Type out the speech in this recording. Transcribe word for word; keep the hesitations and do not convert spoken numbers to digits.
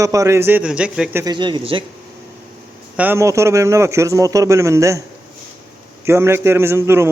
Kapağı revize edilecek. Rektifiyeciye gidecek. Hemen motor bölümüne bakıyoruz. Motor bölümünde gömleklerimizin durumu.